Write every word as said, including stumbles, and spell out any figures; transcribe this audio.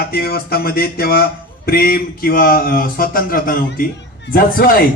जाती व्यवस्थामध्ये तेव्हा प्रेम किंवा अ, स्वतंत्रता नव्हती. That's why.